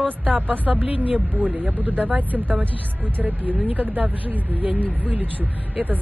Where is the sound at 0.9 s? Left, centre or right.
Right.